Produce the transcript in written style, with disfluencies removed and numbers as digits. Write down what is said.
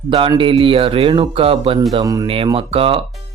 ದಾಂಡೇಲಿಯ ರೇಣುಕಾ ಬಂದಂ ನೇಮಕ.